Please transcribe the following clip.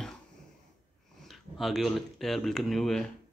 आगे वाला टायर बिल्कुल न्यू है।